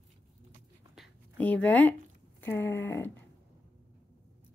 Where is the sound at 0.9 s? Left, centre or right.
Centre.